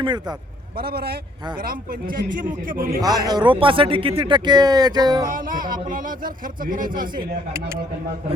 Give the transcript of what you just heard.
मिळतात. बरोबर आहे. ग्रामपंचायतची मुख्य भूमिका आहे. रोपासाठी किती टक्के याचे? आपल्याला जर खर्च करायचा असेल.